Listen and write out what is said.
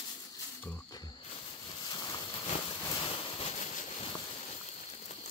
이렇게.